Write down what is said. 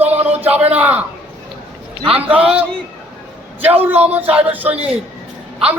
দমানো যাবে না। আমরা জিয়াউর রহমান সাহেবের সৈনিক। আমরা।